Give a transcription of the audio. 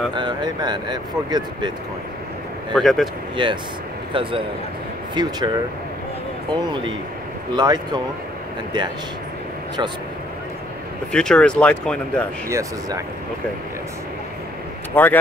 Hey man, forget Bitcoin. Forget Bitcoin? Yes, because future only Litecoin and Dash. Trust me. The future is Litecoin and Dash. Yes, exactly. Okay. Yes. All right, guys.